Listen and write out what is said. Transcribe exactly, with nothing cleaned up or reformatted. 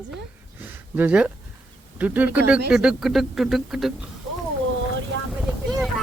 જોજે, ટુટુક ટુક ટુટુક ટુક ટુટુક ટુક. और यहाँ पे देखते।